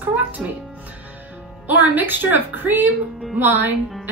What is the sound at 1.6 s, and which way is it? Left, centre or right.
A woman's voice, right.